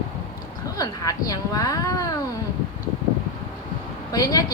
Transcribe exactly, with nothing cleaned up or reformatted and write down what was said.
เขาเอิ้นถาดอิหยังวะ ไปเห็นยาย